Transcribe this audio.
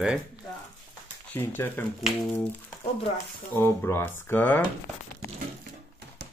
Da. Și începem cu o broască. O broască.